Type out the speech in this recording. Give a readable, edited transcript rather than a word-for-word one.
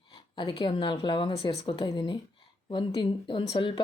ಅದಕ್ಕೆ ಒಂದು 4 ಲವಂಗ ಸೇರಿಸ್ಕೊತಾ ಇದ್ದೀನಿ. ಒಂದು ಸ್ವಲ್ಪ.